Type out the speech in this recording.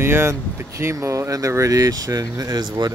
The end, the chemo and the radiation is what